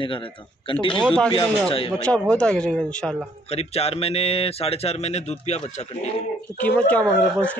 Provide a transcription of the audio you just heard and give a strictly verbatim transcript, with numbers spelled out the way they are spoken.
का रहता। कंटिन्यू तो बहुत आगे दूध पिया बच्चा ये। बच्चा बहुत आगे रहेगा इंशाल्लाह। करीब चार महीने साढ़े चार महीने दूध पिया बच्चा कंटिन्यू। तो कीमत क्या मांग रहे हैं?